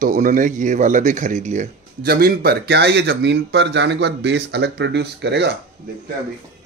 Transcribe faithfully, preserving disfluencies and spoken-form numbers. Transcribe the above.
तो उन्होंने ये वाला भी खरीद लिया। ज़मीन पर क्या ये ज़मीन पर जाने के बाद बेस अलग प्रोड्यूस करेगा, देखते हैं अभी।